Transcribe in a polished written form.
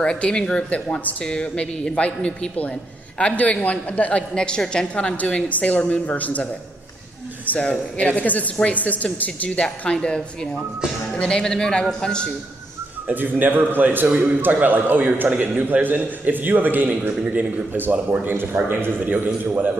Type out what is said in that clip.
A gaming group that wants to maybe invite new people in. I'm doing one, like next year at Gen Con, I'm doing Sailor Moon versions of it. So, you know, because it's a great system to do that kind of, you know, in the name of the moon, I will punish you. If you've never played, so we talked about like, oh, you're trying to get new players in. If you have a gaming group and your gaming group plays a lot of board games or card games or video games or whatever,